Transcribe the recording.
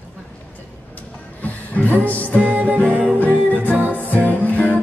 Who's standing there with a toxic?